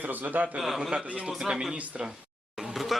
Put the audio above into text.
Розглядати, Да, ми надаємо викликати заступника запит. міністра. Брутально.